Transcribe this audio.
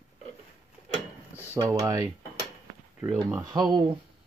So I drill my hole.